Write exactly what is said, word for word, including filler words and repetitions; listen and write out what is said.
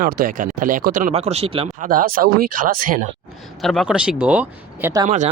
অর্থ এখানে। তাহলে একত্রে আমরা বাক্যটা শিখলাম, হাদা সাউহি খালাস হেনা। তার বাক্যটা শিখবো, এটা আমার।